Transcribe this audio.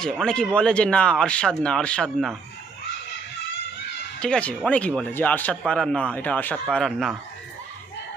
অনেকেই বলে যে না আরশাদ না, আরশাদ না, ঠিক আছে? অনেকেই বলে যে আরশাদ পায়রা না, এটা আরশাদ পায়রা না।